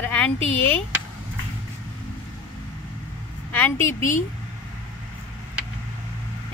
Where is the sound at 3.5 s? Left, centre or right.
Centre.